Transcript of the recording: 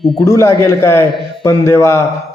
उकडू लागेल काय? पण देवा.